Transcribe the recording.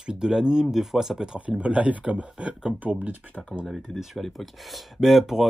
Suite de l'anime, des fois ça peut être un film live comme pour Bleach, putain comme on avait été déçus à l'époque. Mais pour